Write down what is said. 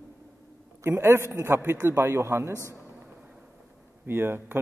Im 11. Kapitel bei Johannes, wir können